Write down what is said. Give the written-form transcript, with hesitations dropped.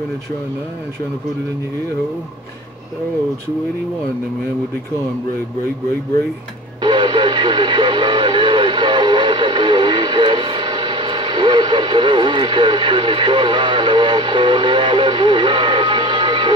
Trinitron 9, trying to put it in your ear hole. Hello, 281, the man with the cornbread, break, break, break. Right back, Trinitron 9, here I come. Welcome to your weekend. Welcome to the weekend, Trinitron 9 around Coney Island, New York.